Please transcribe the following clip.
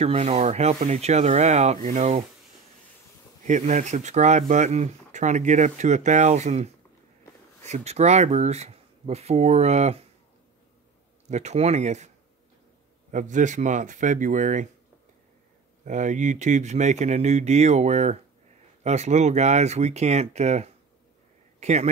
Fishermen are helping each other out, you know, hitting that subscribe button, trying to get up to 1,000 subscribers before the 20th of this month, February. YouTube's making a new deal where us little guys, we can't make